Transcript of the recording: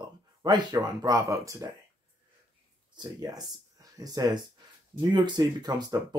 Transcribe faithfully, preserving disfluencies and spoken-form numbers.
Right here on Bravo Today. So yes, it says, New York City becomes the